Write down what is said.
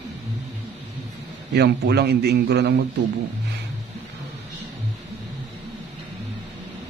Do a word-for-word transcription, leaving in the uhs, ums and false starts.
Yan po lang, hindi ingrown ang magtubo.